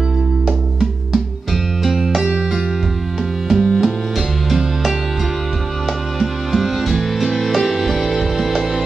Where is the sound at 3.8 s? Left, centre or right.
Centre.